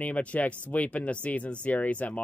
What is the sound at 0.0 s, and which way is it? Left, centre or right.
Speech, left.